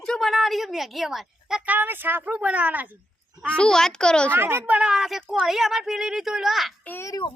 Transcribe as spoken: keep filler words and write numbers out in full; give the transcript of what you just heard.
શું બનાવવાની છે મેગી અમારે? તો કાલ અમે સાફરું બનાવવાના છે. શું વાત કરો છો? આજે જ બનાવવાના છે. કોળી અમારે પેલી રીત જોઈ લો, આ એ રહ્યું.